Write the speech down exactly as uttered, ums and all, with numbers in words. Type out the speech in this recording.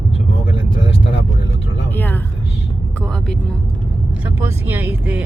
Supongo que la entrada estará por el otro lado. Yeah. Entonces. Go a bit more. Suppose here is the.